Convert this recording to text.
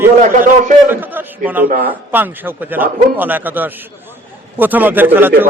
একাদশ বনাম পাংশা উপজেলা ফুটবল একাদশ। প্রথমার্ধের খেলা।